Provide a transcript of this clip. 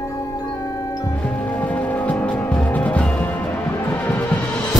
(no speech)